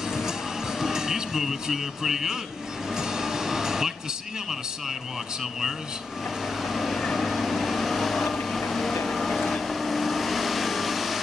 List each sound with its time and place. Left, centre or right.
0.1 s music: centre
2.9 s vehicle: centre
6.6 s vehicle: centre